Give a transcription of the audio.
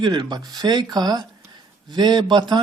Görelim. Bak FK V batan.